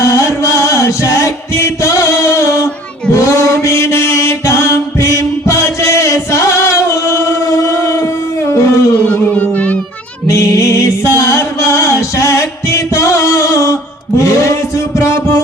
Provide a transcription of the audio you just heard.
సర్వశక్తితో భూమినే కంపింపజేసావు. నీ సర్వశక్తితో యేసు ప్రభు.